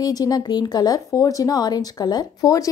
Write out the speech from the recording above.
3Gனா green colour, 4Gனா orange colour. 4G.